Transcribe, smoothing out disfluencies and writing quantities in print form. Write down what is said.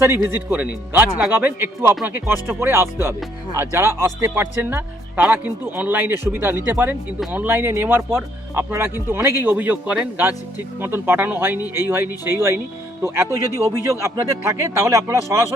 Visit করে নিন, গাছ লাগাবেন, একটু আপনাকে কষ্ট করে আসতে হবে। আর যারা আসতে পারছেন না তারা কিন্তু অনলাইনে সুবিধা নিতে পারেন, কিন্তু অনলাইনে নেওয়ার পর আপনারা কিন্তু অনেকেই অভিযোগ করেন গাছ ঠিক মতন পাঠানো হয়নি, এই হয়নি, সেই হয়নি। তো এত যদি অভিযোগ আপনাদের থাকে তাহলে আপনারা সরাসরি।